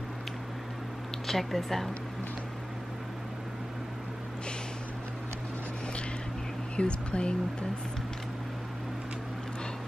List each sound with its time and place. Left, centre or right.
1.2 s speech: centre
6.8 s speech: left